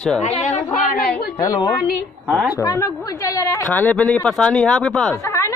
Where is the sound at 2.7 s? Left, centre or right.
Left.